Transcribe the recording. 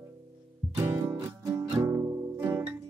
(no speech)